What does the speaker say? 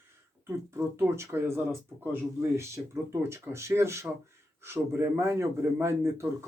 Тут проточка, я зараз покажу ближче, проточка ширша, щоб ремень об ремень не торкав.